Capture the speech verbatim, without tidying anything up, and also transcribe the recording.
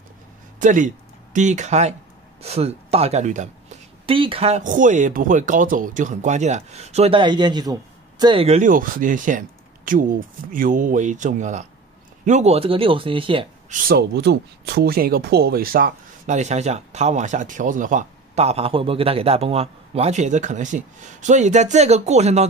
这里低开是大概率的，低开会不会高走就很关键了。所以大家一定要记住，这个六十天线就尤为重要了。如果这个六十天线守不住，出现一个破位杀，那你想想，它往下调整的话，大盘会不会给它给带崩啊？完全有这可能性。所以在这个过程当中。